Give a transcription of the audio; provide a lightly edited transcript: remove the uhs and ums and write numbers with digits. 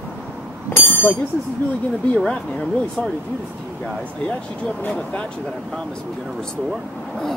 So I guess this is really going to be a wrap, man. I'm really sorry to do this to you guys. I actually do have another Thatcher that I promised we're going to restore.